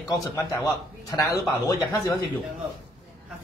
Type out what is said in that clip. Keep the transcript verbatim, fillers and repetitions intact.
ก้องศึกมั่นใจว่าชนะหรือเปล่าหรือว่ายังห้าสิบห้าสิบอยู่ ยังแบบ